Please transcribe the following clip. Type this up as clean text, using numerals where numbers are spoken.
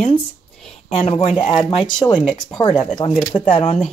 And I'm going to add my chili mix, part of it. I'm going to put that on the